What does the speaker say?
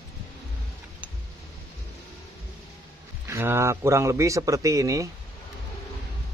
Nah, kurang lebih seperti ini.